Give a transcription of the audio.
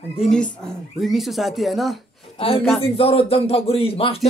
Denis, we miss you साथी, होइन? I'm missing Saroj Jang Thakuri master.